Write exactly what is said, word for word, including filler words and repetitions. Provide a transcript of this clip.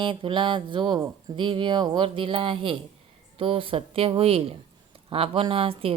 तुला जो दिव्य वर दिला आहे तो सत्य होईल. आपण आज.